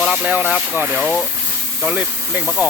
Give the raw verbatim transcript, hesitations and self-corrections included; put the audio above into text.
รับแล้วนะครับ ก็เดี๋ยว จะรีบเร่งประกอบ